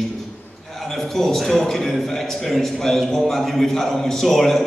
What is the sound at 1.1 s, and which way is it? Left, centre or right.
A man's voice, centre.